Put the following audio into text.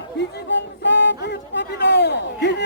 기지공사 불법이다.